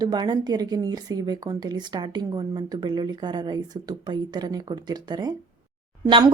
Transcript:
ಬಾಣಂತಿಯರಿಗೆ ನೀರು ಸಿಗಬೇಕು ಅಂತೇಳಿ ಸ್ಟಾರ್ಟಿಂಗ್ 1 ಮಂತು ಬೆಳ್ಳುಳ್ಳಿ ಖಾರ, ರೈಸು, ತುಪ್ಪ ಈ ಥರನೇ ಕೊಡ್ತಿರ್ತಾರೆ. ನಮಗೂ.